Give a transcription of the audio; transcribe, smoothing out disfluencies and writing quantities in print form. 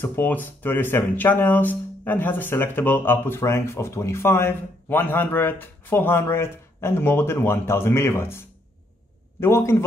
Supports 37 channels and has a selectable output strength of 25, 100, 400 and more than 1000 milliwatts. The working